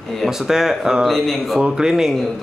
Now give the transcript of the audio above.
Iya. Maksudnya full cleaning. Full cleaning. Ya,